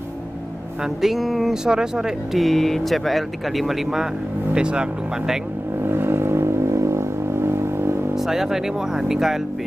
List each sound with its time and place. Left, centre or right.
0.8 s speech: centre
5.9 s vehicle: right
8.2 s speech: centre